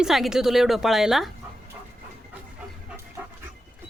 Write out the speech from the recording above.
सांगितलं तुला एवढं पळायला?